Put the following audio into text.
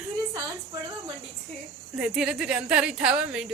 ધીરે સાંજ પડવા માંડી છે. ને ધીરે ધીરે અંધારું થવા માંડ્યું.